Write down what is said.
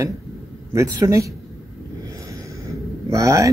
Willst du nicht? Nein.